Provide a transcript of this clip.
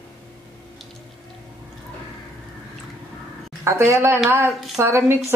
आता याला आहे ना सारं मिक्स.